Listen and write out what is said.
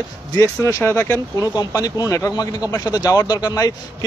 ডিএক্সএনের সাথে থাকেন, কোনো কোম্পানি, কোনো নেটওয়ার্ক মার্কেটিং কোম্পানির সাথে যাওয়ার দরকার নাই।